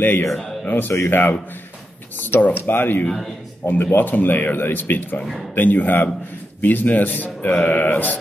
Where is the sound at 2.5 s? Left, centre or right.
Left.